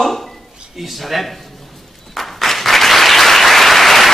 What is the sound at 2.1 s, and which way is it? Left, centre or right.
Applause, centre.